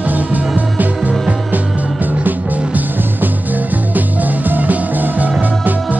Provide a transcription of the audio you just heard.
(no speech)